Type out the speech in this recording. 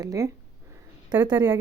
ತರಿತರಿಯಾಗಿ.